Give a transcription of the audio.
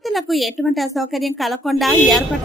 భక్తులకు ఎటువంటి అసౌకర్యం కలగకుండా ఏర్పాట్లు.